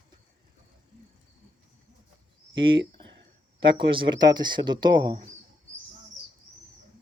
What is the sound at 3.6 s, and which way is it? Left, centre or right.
Speech, right.